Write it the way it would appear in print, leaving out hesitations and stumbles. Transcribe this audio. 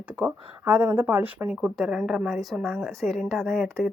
எடுத்துக்கோ, அதை வந்து பாலிஷ் பண்ணி கொடுத்துட்றேன்ற மாதிரி சொன்னாங்க. சரின்ட்டு அதான் எடுத்துக்கிட்டு.